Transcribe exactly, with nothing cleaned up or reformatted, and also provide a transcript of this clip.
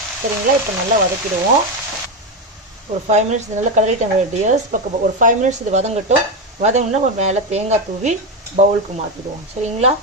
சரிங்களா? இப்போ நல்லா வதக்கிடுவோம். ஒரு ஃபைவ் மினிட்ஸ் நல்லா கலரிட்டாங்க டியர்ஸ். பக்கம் ஒரு ஃபைவ் மினிட்ஸ் இது வதங்கட்டும். வதங்கினா நம்ம மேலே தேங்காய் தூவி பவுலுக்கு மாற்றிடுவோம். சரிங்களா?